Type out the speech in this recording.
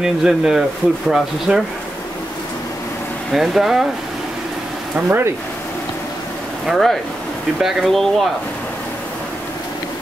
Onions in the food processor, and I'm ready. All right, be back in a little while.